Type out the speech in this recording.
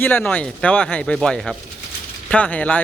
ทีละหน่อย แต่ว่าให้บ่อยๆ ครับ ถ้าให้หลาย